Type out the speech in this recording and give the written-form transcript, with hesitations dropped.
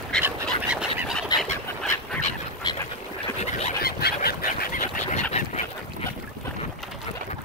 (no speech)